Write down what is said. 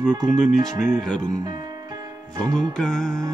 We konden niets meer hebben van elkaar.